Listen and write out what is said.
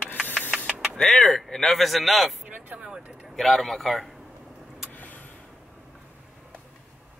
There, enough is enough. You don't tell me what to do. Get out of my car.